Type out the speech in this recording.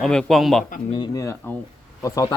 เอาแบบกว้างบ่ นี่แหละเอาเสา